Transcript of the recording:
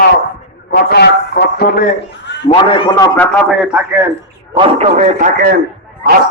কথা কর্তনে মনে কোনো ব্যথা পেয়ে থাকেন, কষ্ট পেয়ে থাকেন, আজ।